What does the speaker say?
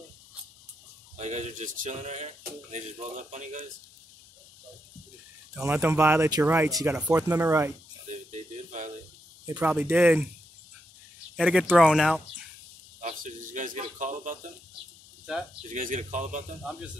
Oh, you guys are just chilling right here? And they just rolled up on you guys? Don't let them violate your rights. You got a Fourth Amendment right. They did violate. They probably did. It'll get thrown out. Officer, did you guys get a call about them? What's that? Did you guys get a call about them? I'm just